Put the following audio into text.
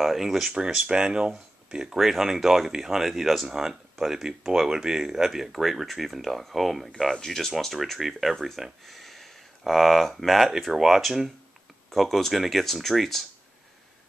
English Springer Spaniel. Be a great hunting dog if he hunted. He doesn't hunt, but it'd be, boy, would it be, that'd be a great retrieving dog. Oh my God, she just wants to retrieve everything. Matt, if you're watching, Coco's going to get some treats.